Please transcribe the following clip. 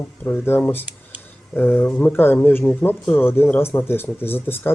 Пройдемось. Вмикаємо нижньою кнопкою один раз натиснути. Затискати.